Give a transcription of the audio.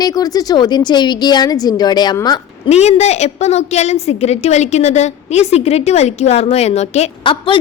കുറിച്ച് ചോദ്യം ചെയ്യുകയാണ് ജിന്റോയുടെ അമ്മ. നീ എന്താ എപ്പോ നോക്കിയാലും സിഗരറ്റ് വലിക്കുന്നത്? നീ സിഗരറ്റ് വലിക്കുവാർന്നോ എന്നൊക്കെ. അപ്പോൾ